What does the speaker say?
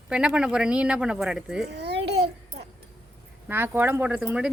இப்போ என்ன பண்ண போகிற? நீ என்ன பண்ண போகிற அடுத்து? நான் கோலம் போடுறதுக்கு முன்னாடி.